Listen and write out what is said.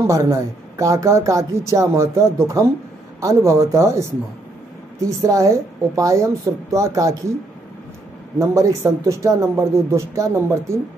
भरना है। काका काकी चा महत दुखम अनुभवतः स्म। तीसरा है उपायम श्रुत्वा काकी, नंबर 1 संतुष्टा, नंबर 2 दुष्टा, नंबर 3।